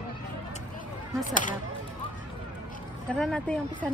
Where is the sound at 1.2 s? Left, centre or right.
Left.